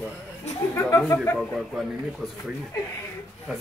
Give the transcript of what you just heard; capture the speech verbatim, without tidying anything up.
Unga mwingi kwa kwa, kwa nini kwa sufuria.